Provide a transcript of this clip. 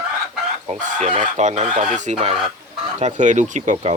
ของเสี่ยแม็กตอนนั้นตอนที่ซื้อมาครับ ถ้าเคยดูคลิปเก่าๆ